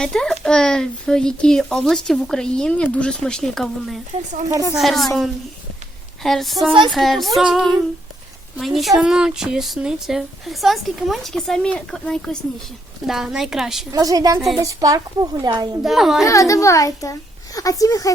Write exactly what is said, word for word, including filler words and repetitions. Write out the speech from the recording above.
Знаєте, е, в якій області в Україні дуже смачні кавуни? Херсон. Херсон. Херсон, Херсон. Мені щоночі сниться. Херсонські кавунчики самі к- найвкусніші. Да, найкраще. Може, йдемо десь в парк погуляємо? Давайте. Да, давайте. А ті хай.